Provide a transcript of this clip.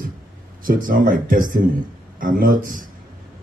So it's not my destiny. I'm not.